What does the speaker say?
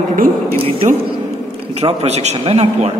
To do? You need to draw projection line upward.